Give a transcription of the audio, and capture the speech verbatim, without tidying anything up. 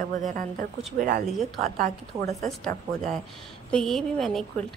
वगैरह अंदर कुछ भी डाल दीजिए तो ताकि थोड़ा सा स्टफ़ हो जाए। तो ये भी मैंने क्विल्ट।